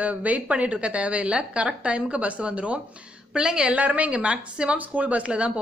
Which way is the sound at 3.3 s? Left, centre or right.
Right.